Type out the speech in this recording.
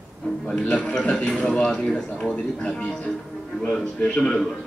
കൊല്ലപ്പെട്ട തീവ്രവാദിയുടെ സഹോദരി ഖദീജ. സ്റ്റേഷൻ വരെ.